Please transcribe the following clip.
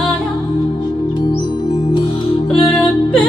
Let it be.